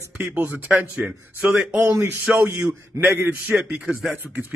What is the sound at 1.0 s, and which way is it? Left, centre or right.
Speech, centre.